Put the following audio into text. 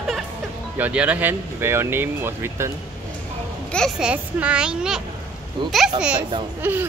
Your the other hand, where your name was written. This is my name. Oops, upside down.